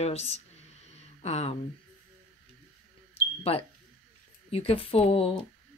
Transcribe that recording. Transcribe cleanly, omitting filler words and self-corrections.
But you could fool.